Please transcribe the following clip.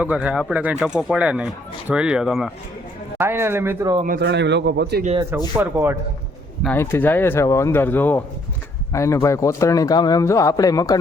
છે, આપણે કંઈ ટપો પડે નહીં, જોઈ લ્યો તમે. ફાઇનલી મિત્રો, અમે ત્રણેય લોકો પહોંચી ગયા છે ઉપરકોટ ને અહીંથી જઈએ છે હવે અંદર. જોવો, અહીંનું ભાઈ કોતરણી કામ એમ જો આપણે મકાન.